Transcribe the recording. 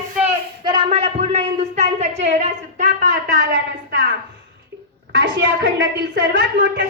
असते तर आम्हाला पूर्ण हिंदुस्थानचा चेहरा सुद्धा पाहता आला नसता. आशिया खंडातील सर्वात मोठ्या.